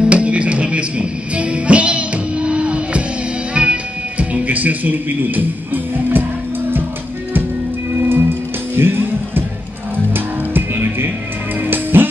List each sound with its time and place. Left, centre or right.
0.1 s music: right
8.0 s music: right
11.6 s music: right